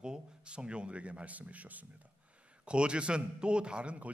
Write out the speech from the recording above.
성경 오늘에게 말씀해 주셨습니다. 거짓은 또 다른 거짓.